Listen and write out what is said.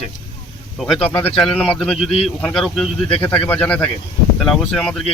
তো হয়তো আপনাদের চ্যানেলের মাধ্যমে যদি ওখানকারও কেউ যদি দেখে থাকে বা জানে থাকে, তাহলে অবশ্যই আমাদেরকে।